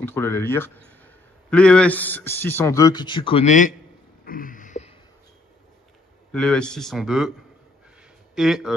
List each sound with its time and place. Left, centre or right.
0.0 s a man's voice: centre; by 3.7 s left
4.2 s a sound: left
6.3 s speech: centre
8.4 s speech: centre